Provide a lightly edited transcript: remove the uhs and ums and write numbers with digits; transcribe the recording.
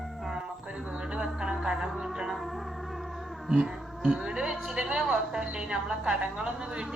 നമുക്കൊരു വീട് വെക്കണം, കടം വീട്ടണം. വീട് വെച്ചില്ലെങ്കിലും കുഴപ്പമില്ലേ, നമ്മളെ കടങ്ങളൊന്ന് വീട്ടി.